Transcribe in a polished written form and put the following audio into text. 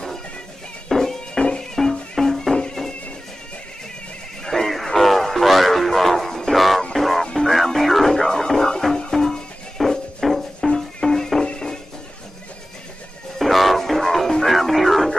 Peaceful fire from Tom from Hampshire. Tom from Hampshire.